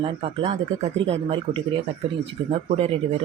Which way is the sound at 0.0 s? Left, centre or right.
Right.